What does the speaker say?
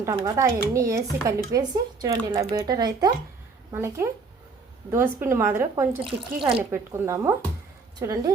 ఉంటాం కదా, అవన్నీ వేసి కలిపేసి చూడండి ఇలా బేటర్ అయితే మనకి దోసపిండి మాదిరి కొంచెం తిక్కిగానే పెట్టుకుందాము. చూడండి.